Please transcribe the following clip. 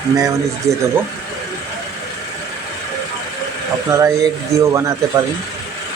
Mayonnaise দিয়ে দেবো। আপনারা এগ দিয়েও বানাতে পারেন।